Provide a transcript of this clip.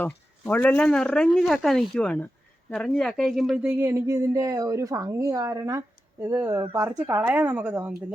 മുകളിലെല്ലാം നിറഞ്ഞ് ചക്ക നിൽക്കുവാണ്. നിറഞ്ഞ് ചക്ക നിൽക്കുമ്പോഴത്തേക്ക് എനിക്കിതിന്റെ ഒരു ഭംഗി കാരണം ഇത് പറിച്ച് കളയാൻ നമുക്ക് തോന്നത്തില്ല.